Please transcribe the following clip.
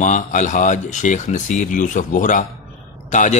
Alhaj Sheikh Naseer Yusuf Vohra, ताजर।